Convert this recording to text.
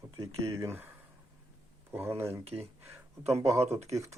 От який він поганенький. От там багато таких.